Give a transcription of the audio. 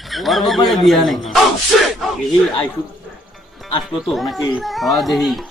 ওর কপালে বিয়া নেই। দেখি আইসু, আসবো তো নাকি? হ্যাঁ, দেখি।